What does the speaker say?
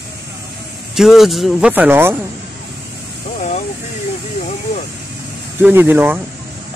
Chưa vấp phải nó. Chưa nhìn thấy nó.